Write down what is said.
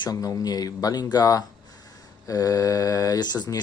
Ściągnął mniej Balinga. Jeszcze.